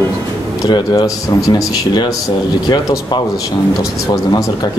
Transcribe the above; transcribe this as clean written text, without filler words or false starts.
Turėjo dvejas rungtynes iš eilės, ar reikėjo tos pauzės šiandien, tos laisvos dienos, ar ką?